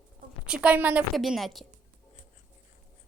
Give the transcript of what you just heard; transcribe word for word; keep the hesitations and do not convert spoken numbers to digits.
Чекай мене в кабінеті.